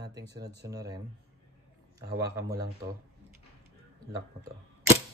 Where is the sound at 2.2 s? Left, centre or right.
Centre.